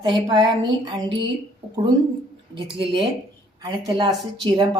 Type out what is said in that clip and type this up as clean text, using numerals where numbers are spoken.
आता हे पहा, मी अंडी उकडून घेतलेली आहेत आणि त्याला असं चिरा.